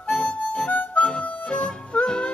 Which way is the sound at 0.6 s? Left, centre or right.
Left.